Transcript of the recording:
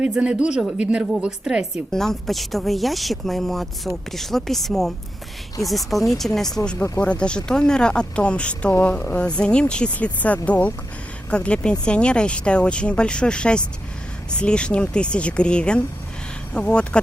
Занедужав від нервових стресів. Нам в почтовый ящик моему отцу пришло письмо из исполнительной службы города Житомира о том, что за ним числится долг, как для пенсионера, я считаю, очень большой, 6 с лишним тысяч гривен, вот,